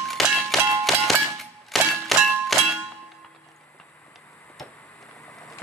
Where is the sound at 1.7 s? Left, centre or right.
Centre.